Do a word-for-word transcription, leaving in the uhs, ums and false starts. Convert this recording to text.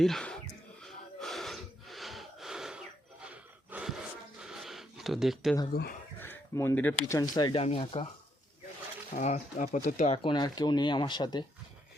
তো দেখতে থাকো, মন্দিরের পিছন সাইডে আমি একা, আর আপাতত এখন আর কেউ নেই আমার সাথে।